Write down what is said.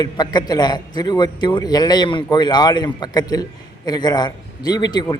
பக்கத்தில் திருவொற்றியூர் எல்லையம்மன் கோயில் ஆலயம் பக்கத்தில் இருக்கிறார். டிபிடி.